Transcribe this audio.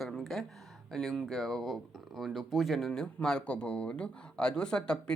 ನಿಮಗೆ ಒಂದು ಪೂಜೆಯನ್ನು ನೀವು ಮಾಡ್ಕೋಬಹುದು. ಅದು ಸಹ ತಪ್ಪಿ.